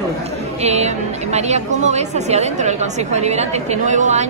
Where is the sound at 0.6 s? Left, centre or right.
Right.